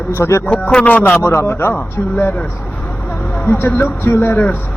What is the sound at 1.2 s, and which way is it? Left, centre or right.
Speech, left.